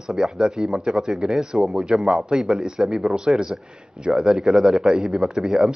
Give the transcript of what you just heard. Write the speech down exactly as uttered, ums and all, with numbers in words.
بأحداث منطقة جنيس ومجمع طيبة الإسلامي بالروصيرص. جاء ذلك لدى لقائه بمكتبه أمس.